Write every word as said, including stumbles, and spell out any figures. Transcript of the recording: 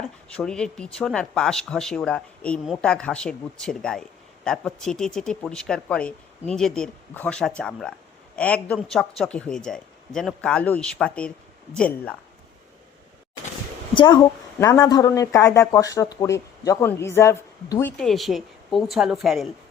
শরীরের পিছন আর পাশ ঘষে ওরা এই মোটা ঘাসের গুচ্ছের গায়ে। তারপর চেটে চেটে পরিষ্কার করে নিজেদের ঘষা চামড়া, একদম চকচকে হয়ে যায়, যেন কালো ইস্পাতের জেল্লা। যা হোক, নানা ধরনের কায়দা কসরত করে যখন রিজার্ভ দুইতে এসে পৌঁছালো ফ্যারেল।